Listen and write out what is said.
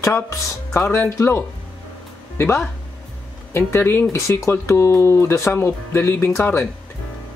Kirchhoff's current law. Diba? Entering is equal to the sum of the leaving current.